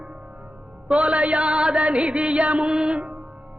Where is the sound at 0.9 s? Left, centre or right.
Right.